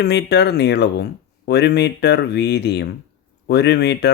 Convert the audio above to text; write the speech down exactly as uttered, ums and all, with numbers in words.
ഒരു മീറ്റർ നീളവും ഒരു മീറ്റർ വീതിയും ഒരു മീറ്റർ.